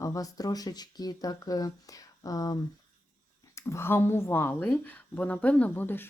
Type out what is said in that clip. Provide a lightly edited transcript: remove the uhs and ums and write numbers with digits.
Вас трошечки так вгамували, бо, напевно, буде.